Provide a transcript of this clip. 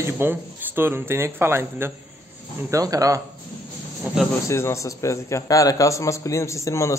De bom, estouro, não tem nem o que falar, entendeu? Então, cara, ó, vou mostrar pra vocês nossas peças aqui, ó. Cara, calça masculina, pra vocês terem uma noção.